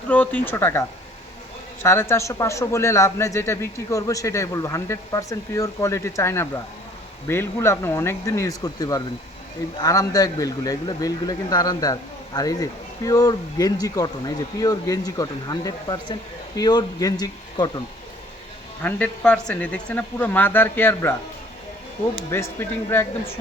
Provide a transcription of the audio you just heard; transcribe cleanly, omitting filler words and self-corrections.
মাত্র 300 টাকা। 450 500 বলে লাভ নেই, যেটা বিক্রি করবো সেটাই বলবো। 100% pure quality China bra. বেলগুলো আপনি অনেক দিন ইউজ করতে পারবেন। এই আরামদায়ক বেলগুলো, এগুলো বেলগুলো কিন্তু আরামদায়ক। আর এই যে পিওর গেঞ্জি কটন, এই যে পিওর গেঞ্জি কটন, 100% পিওর গেঞ্জি কটন, 100%। এই দেখছেন না, পুরো mother care bra, খুব best fitting bra, একদম।